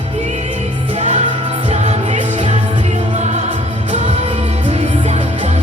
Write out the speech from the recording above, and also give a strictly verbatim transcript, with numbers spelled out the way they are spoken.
Бійся, станеш як стріла, ой, бийся.